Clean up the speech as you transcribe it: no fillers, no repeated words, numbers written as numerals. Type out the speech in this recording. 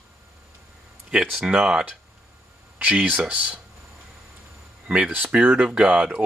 It's not Jesus. May the Spirit of God